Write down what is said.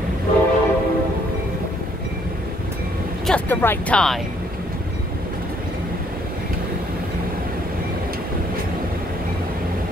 Just the right time.